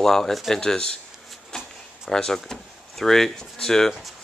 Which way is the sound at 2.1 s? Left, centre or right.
Centre.